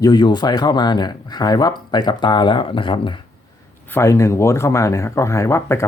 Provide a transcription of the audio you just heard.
อยู่ๆไฟเข้ามาเนี่ยหายวับไปกับตาแล้วนะครับนะ ไฟ1โวลต์เข้ามาเนี่ยก็หายวับไปกับ